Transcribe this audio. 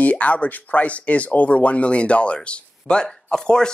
The average price is over $1 million. But of course,